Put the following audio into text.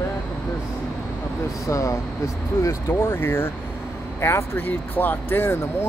Back of this through this door here after he'd clocked in in the morning.